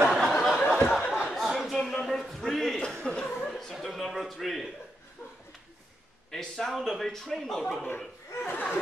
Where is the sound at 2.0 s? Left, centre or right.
Centre.